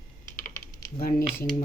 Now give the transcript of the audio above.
Garnishing.